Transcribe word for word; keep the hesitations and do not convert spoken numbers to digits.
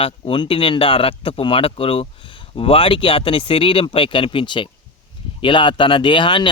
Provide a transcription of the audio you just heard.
ఒంటి నిండా రక్తపు మడకలు వాడికి అతని శరీరంపై కనిపించాయి. ఇలా తన దేహాన్ని.